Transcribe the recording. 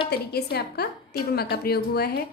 तरीके से आपका तीव्र मा का प्रयोग हुआ है।